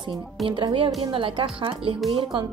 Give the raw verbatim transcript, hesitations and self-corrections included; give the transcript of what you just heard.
Mientras voy abriendo la caja, les voy a ir contando.